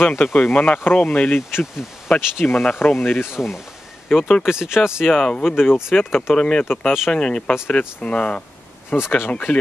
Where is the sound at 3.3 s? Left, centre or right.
Centre.